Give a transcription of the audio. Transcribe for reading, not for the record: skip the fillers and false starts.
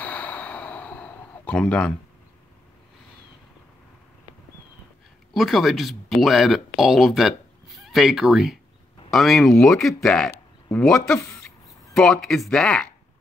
Calm down. Look how they just bled all of that fakery. I mean, look at that. What the fuck is that?